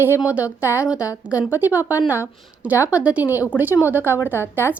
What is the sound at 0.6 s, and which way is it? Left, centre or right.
Speech, left.